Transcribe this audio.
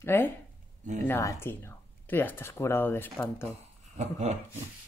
¿Eh? No, a ti no. Tú ya estás curado de espanto.